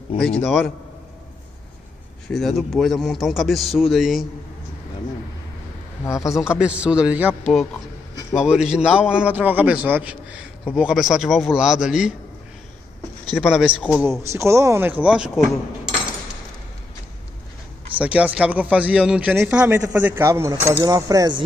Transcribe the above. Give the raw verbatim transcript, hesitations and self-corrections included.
Uhum. Aí que da hora. Filé do boi, dá pra montar um cabeçudo aí, hein? É mesmo. Vai fazer um cabeçudo ali daqui a pouco. O válvula original, mas não vai trocar o cabeçote. Vou pôr o cabeçote valvulado ali. Tira pra ver se colou. Se colou não, né? Lógico que colou. Isso aqui é as cabas que eu fazia, eu não tinha nem ferramenta pra fazer cabo, mano. Eu fazia uma frezinha.